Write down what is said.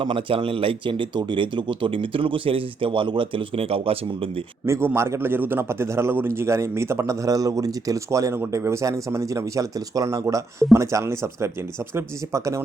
మన ఛానల్ని లైక్ చేయండి. తోటి రైతులకు, తోటి మిత్రులకు షేర్ చేస్తే వాళ్ళు కూడా తెలుసుకునే అవకాశం ఉంటుంది. మీకు మార్కెట్లో జరుగుతున్న పత్తి ధరల గురించి కానీ మిగతా పంట ధరల గురించి తెలుసుకోవాలి అనుకుంటే, వ్యవసాయానికి సంబంధించిన విషయాలు తెలుసుకోవాలన్నా కూడా మన ఛానల్ని సబ్స్క్రైబ్ చేయండి. సబ్స్క్రైబ్ చేసి పక్కనే.